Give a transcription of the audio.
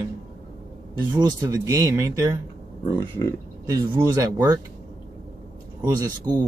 There's rules to the game, ain't there? Real shit. There's rules at work, rules at school.